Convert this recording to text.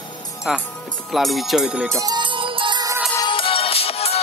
Ah, itu terlalu hijau itu ledok.